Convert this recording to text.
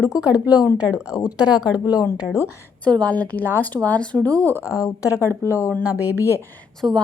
కొడుకు కడుపులో ఉంటాడు, ఉత్తర కడుపులో ఉంటాడు. సో వాళ్ళకి లాస్ట్ వారసుడు ఉత్తర కడుపులో ఉన్న బేబీయే. సో.